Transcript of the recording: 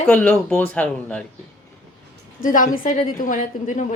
করলেও বউ ছাড়ুন না আর কি। যদি আমি সাইডা দিই তোমার, তুমি দুই নম্বর।